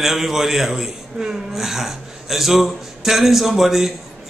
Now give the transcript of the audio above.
Everybody away. And so telling somebody.